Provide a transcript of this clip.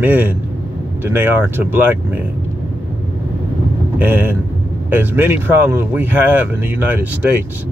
Men than they are to black men. And as many problems we have in the United States,